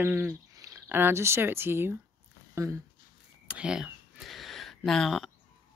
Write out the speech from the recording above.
And I'll just show it to you here. Now,